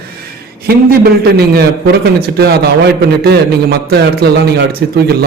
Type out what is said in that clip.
ஹிந்தி பெல்ட்டை நீங்கள் புறக்கணிச்சுட்டு அதை அவாய்ட் பண்ணிட்டு நீங்கள் மற்ற இடத்துலலாம் நீங்கள் அடித்து தூக்கிடலாம்.